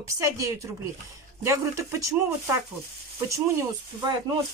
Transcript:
59 рублей. Я говорю, так почему вот так вот? Почему не успевают? Ну вот.